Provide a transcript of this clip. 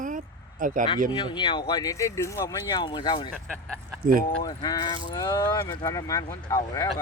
ดอากาศเย็น เหี่ยวๆ ข่อยนี่ได้ดึงออกมาเหี่ยวมื้อเช้านี่ นี่ โอ้ย ห่ามึงเอ้ย มันทรมานคนเฒ่าแล้ว